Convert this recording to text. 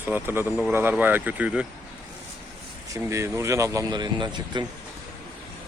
Son hatırladığımda buralar bayağı kötüydü. Şimdi Nurcan ablamların yanından çıktım.